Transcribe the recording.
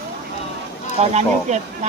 ตอนนั้นยังเก็บ